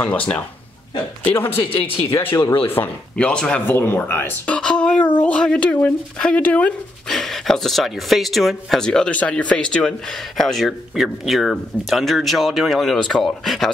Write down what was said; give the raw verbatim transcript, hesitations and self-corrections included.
Tongueless now. Yeah. You don't have to take any teeth. You actually look really funny. You also have Voldemort eyes. Hi, Earl. How you doing? How you doing? How's the side of your face doing? How's the other side of your face doing? How's your your your underjaw doing? I don't know what it's called. How's